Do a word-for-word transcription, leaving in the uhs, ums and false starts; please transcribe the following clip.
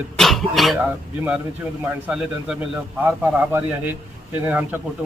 ते भीम आर्मीचे माणसं आले, त्यांचा मी फार फार आभारी आहे. त्यांनी आमच्या कुटुंब.